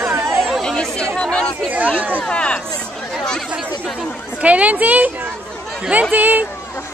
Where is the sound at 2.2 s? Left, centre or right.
Left.